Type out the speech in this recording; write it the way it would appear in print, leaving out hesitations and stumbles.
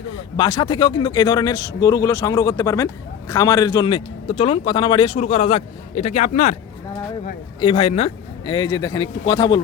বাসা থেকেও কিন্তু এই ধরনের গরুগুলো সংগ্রহ করতে পারবেন খামারের জন্যে। তো চলুন কথা না বাড়িয়ে শুরু করা যাক। এটা কি আপনার? এই ভাইয়ের না? এই যে দেখেন, একটু কথা বলবো।